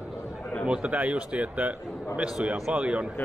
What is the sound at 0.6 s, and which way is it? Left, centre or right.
Speech, centre.